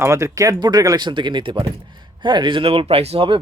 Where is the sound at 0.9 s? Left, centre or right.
Right.